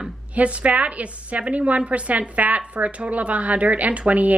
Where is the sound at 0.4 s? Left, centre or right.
Right.